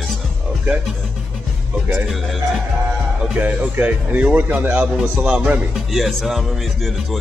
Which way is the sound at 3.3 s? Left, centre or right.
Right.